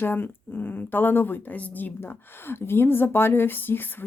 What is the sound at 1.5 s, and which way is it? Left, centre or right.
Speech, left.